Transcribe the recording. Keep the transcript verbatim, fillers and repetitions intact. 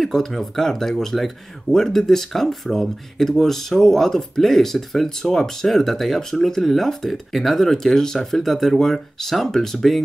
Caught me off guard. I was like, where did this come from? It was so out of place, it felt so absurd that I absolutely loved it. In other occasions, I felt that there were samples being